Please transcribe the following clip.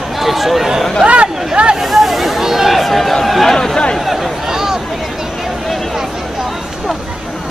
Que sobra.